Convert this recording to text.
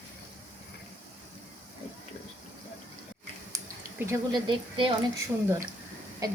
পিঠাগুলো দেখতে অনেক সুন্দর।